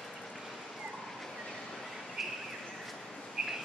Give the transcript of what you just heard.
(no speech)